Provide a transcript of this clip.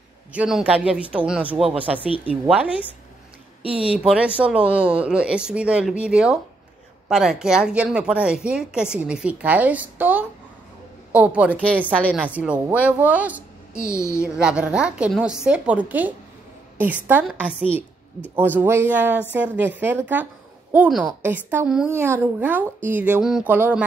Yo nunca había visto unos huevos así iguales y por eso lo he subido el vídeo para que alguien me pueda decir qué significa esto o por qué salen así los huevos. Y la verdad que no sé por qué están así. Os voy a hacer de cerca. Uno está muy arrugado y de un color más.